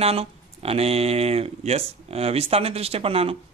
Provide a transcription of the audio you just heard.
નાનો અને યસ, વિસ્તારની દૃષ્ટિએ પણ નાનો.